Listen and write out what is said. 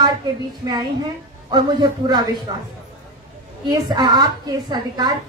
के बीच में आई हैं और मुझे पूरा विश्वास है कि इस आपके इस अधिकार।